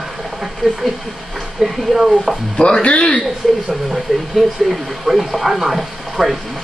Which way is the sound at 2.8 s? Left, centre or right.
Left.